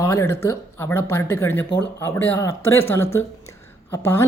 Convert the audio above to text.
പാലെടുത്ത് അവിടെ പുരട്ടി കഴിഞ്ഞപ്പോൾ അവിടെ ആ അത്രയും സ്ഥലത്ത് ആ പാൽ.